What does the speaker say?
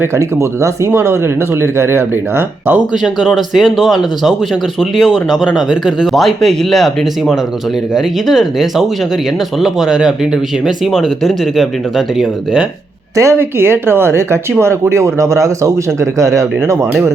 கணிக்கும் போது தான் சீமான் அவர்கள் என்ன சொல்லியிருக்காரு அப்படின்னா, சவுக்கு சங்கரோட சேர்ந்தோ அல்லது சவுக்கு சங்கர் சொல்லியோ ஒரு நபரை நான் வெறுக்கிறதுக்கு வாய்ப்பே இல்லை அப்படின்னு சீமான் அவர்கள் சொல்லியிருக்காரு. இதுல இருந்து சவுக்கு சங்கர் என்ன சொல்ல போறாரு அப்படின்ற விஷயமே சீமானுக்கு தெரிஞ்சிருக்கு அப்படின்றது தான் தெரிய வருது. தேவைக்கு ஏற்றவாறு கட்சி மாறக்கூடிய ஒரு நபராக சவுக்கு சங்கர் இருக்காரு அப்படின்னு நம்ம அனைவருக்கும்.